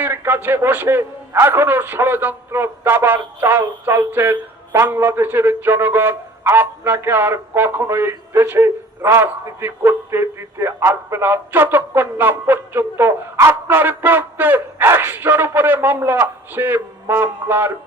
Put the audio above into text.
কাছে বসে এখনো ষড়যন্ত্র দাবার চাল চালছেন। বাংলাদেশের জনগণ আপনাকে আর কখনো এই দেশে রাজনীতি করতে দিতে আসবে না, যতক্ষণ না পর্যন্ত আপনার বিরুদ্ধে 100-র উপরে মামলা, সে মামলার।